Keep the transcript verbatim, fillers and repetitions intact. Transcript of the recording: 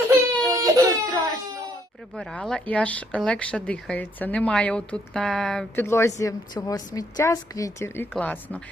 Ну, нічого страшного. Прибирала, і аж легше дихається. Немає отут на підлозі цього сміття з квітів, і класно.